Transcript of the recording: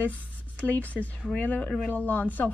This sleeves is really, really long. So